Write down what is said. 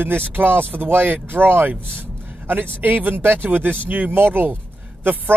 In this class for the way it drives, and it's even better with this new model. The front